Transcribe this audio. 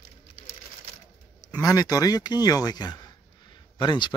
Monitori yoki yo'q ekan. Birinchi.